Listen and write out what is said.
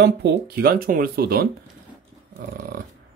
기관포, 기관총을 쏘던